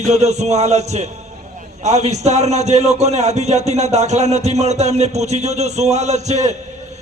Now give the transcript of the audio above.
જોજો શું હાલત છે. આ વિસ્તારના જે લોકોને આદિજાતિના દાખલા નથી મળતા એમને પૂછી જોજો શું હાલત છે.